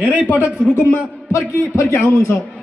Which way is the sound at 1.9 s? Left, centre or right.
Left.